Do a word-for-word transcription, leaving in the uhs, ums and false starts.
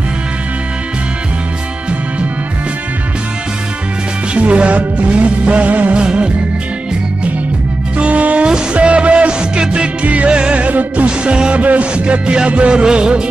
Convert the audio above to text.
Chatita, tú sabes que te quiero, tú sabes que te adoro.